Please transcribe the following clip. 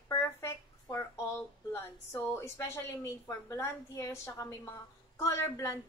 Perfect for all blonde. So, especially made for blonde hairs, tsaka may mga color blonde.